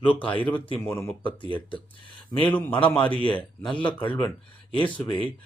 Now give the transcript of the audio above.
லூக்கா 23:38. மேலும் மனமாறிய நல்ல கள்வன், இயேசுவே,